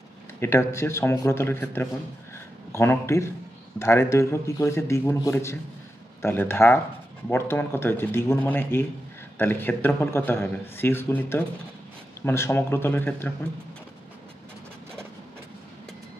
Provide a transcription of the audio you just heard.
এটা হচ্ছে সমগ্রতলের ক্ষেত্রফল। ঘনকটির ধারের দৈর্ঘ্য কী করেছে? দ্বিগুণ করেছে। তাহলে ধার বর্তমান কত হয়েছে? দ্বিগুণ মানে এ, তাহলে ক্ষেত্রফল কত হবে? 6 গুণিতক মানে সমগ্রতলের ক্ষেত্রফল।